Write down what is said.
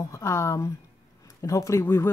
And hopefully we will.